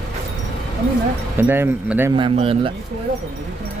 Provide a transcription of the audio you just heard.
มันได้มาเมินละ มีตัวแล้วผมจะอยู่ที่